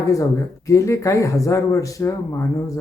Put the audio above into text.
मागे जाऊयात. गेले काही हजार वर्ष मानव.